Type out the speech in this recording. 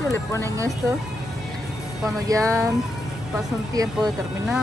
Le ponen esto cuando ya pasa un tiempo determinado.